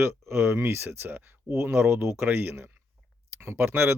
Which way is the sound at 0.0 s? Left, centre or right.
Right.